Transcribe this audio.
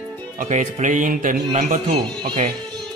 Okay, it's playing the number 2. Okay.